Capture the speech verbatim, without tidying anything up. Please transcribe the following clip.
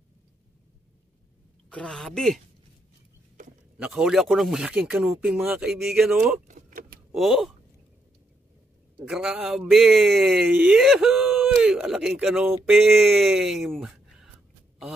Grabe. Nakahuli ako ng malaking kanuping mga kaibigan, oh. Oh. Grabe. Yuhuy! Malaking kanuping.